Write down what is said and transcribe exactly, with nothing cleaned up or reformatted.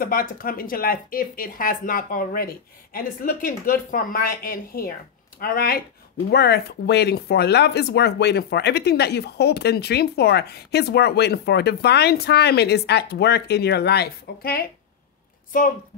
About to come into your life if it has not already. And it's looking good from my end here. All right? Worth waiting for. Love is worth waiting for. Everything that you've hoped and dreamed for is worth waiting for. Divine timing is at work in your life. Okay? So